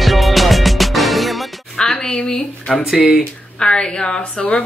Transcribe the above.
I'm Amy. I'm T. All right, y'all. So we're